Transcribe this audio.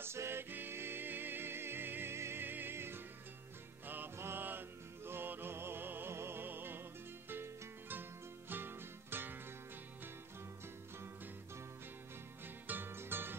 Seguir amándonos.